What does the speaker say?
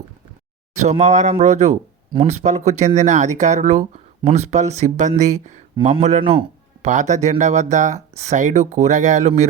సోమవారం రోజు మున్సిపల్కు చెందిన అధికారులు, మున్సిపల్ సిబ్బంది మమ్ములను పాత జెండా వద్ద సైడు కూరగాయలు మీరు.